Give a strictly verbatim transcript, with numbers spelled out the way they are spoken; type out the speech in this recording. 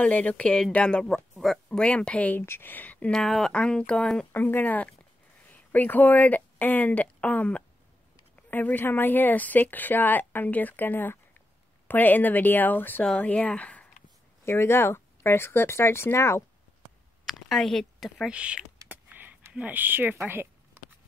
Little kid on the r- r- rampage. Now I'm going, I'm gonna record, and um, every time I hit a sick shot, I'm just gonna put it in the video. So yeah, here we go. First clip starts now. I hit the first shot. I'm not sure if I hit.